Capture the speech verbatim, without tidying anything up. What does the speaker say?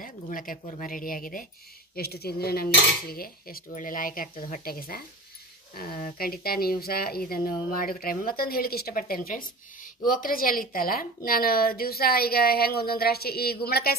ಗುಂಬಳಕಾಯಿ ಕೂರ್ಮ ರೆಡಿಯಾಗಿದೆ. ಎಷ್ಟು ತಿಂದರೂ ನಮಗೆ ಬಿಸಿಲಿಗೆ ಎಷ್ಟು ಒಳ್ಳೆ ಲಾಯಕ ಆಗ್ತದೆ ಹೊಟ್ಟೆಗೆ ಸಹ. ಖಂಡಿತ ನೀವು ಸಹ ಇದನ್ನು ಮಾಡೋಕೆ ಟ್ರೈ ಮಾಡಿ. ಮತ್ತೊಂದು ಹೇಳಲಿಕ್ಕೆ ಇಷ್ಟಪಡ್ತೇನೆ ಫ್ರೆಂಡ್ಸ್, ಈ ಒಕ್ರೆ ಜೆಲ್ ಇತ್ತಲ್ಲ, ನಾನು ದಿವಸ ಈಗ ಹೆಂಗೆ ಒಂದೊಂದು ರಾಶಿ ಈ ಗುಂಬಳಕಾಯಿ.